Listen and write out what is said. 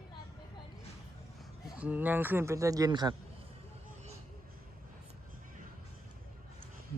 ยังขึ้นเป็นตาเย็นคัก